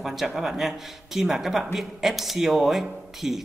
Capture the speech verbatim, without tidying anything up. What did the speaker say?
Quan trọng các bạn nhé. Khi mà các bạn viết ép xê o ấy thì.